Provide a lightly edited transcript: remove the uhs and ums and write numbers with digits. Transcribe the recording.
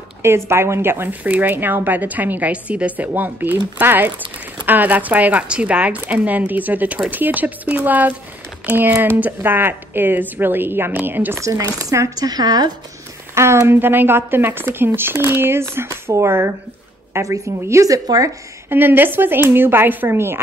is buy one, get one free right now. By the time you guys see this, it won't be, but that's why I got two bags. And then these are the tortilla chips we love, and that is really yummy and just a nice snack to have. Then I got the Mexican cheese for everything we use it for. And then this was a new buy for me.